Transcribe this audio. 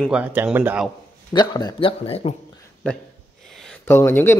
Qua Trần Minh Đạo, rất là đẹp, rất là nét luôn. Đây, thường là những cái.